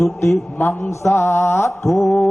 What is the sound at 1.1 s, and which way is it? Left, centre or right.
Mantra, left.